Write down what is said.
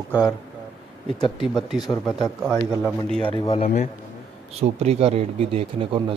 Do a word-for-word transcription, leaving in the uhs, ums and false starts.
कर इकतीस बत्तीस सौ रुपये तक आज गल्ला मंडी आरिफवाला में सुपरी का रेट भी देखने को नजर।